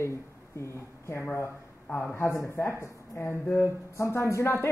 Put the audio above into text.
The camera has an effect, and sometimes you're not there.